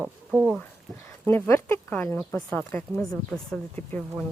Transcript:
Не вертикальна посадка, як ми звикли садити півонію.